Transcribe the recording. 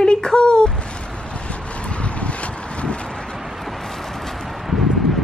Really cool.